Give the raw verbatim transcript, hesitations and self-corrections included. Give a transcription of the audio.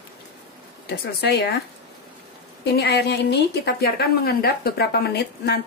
Udah selesai ya. Ini airnya ini kita biarkan mengendap beberapa menit. Nanti.